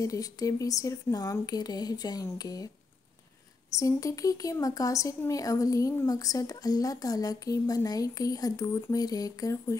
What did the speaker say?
रिश्ते भी सिर्फ नाम के रह जाएंगे। ज़िंदगी के मकासिद में अव्वलीन मकसद अल्लाह ताला की बनाई गई हदूद में रहकर।